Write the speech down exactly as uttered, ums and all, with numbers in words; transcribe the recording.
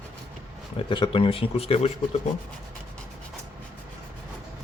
Давайте ще тонюсіньку скибочку таку.